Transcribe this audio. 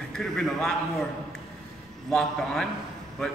I could have been a lot more locked on, but